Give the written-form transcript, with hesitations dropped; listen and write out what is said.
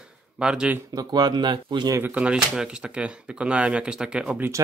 Bardziej dokładne. Później wykonałem jakieś takie obliczenia.